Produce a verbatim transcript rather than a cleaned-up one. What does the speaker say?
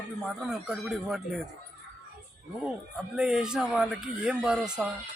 మాత్రం ఒక్కటి కూడా ఇవ్వట్లేదు. నువ్వు అప్లై చేసిన వాళ్ళకి ఏం భరోసా?